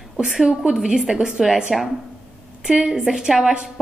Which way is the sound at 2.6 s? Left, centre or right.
Centre.